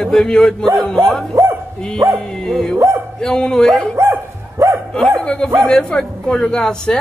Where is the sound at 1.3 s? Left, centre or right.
Right.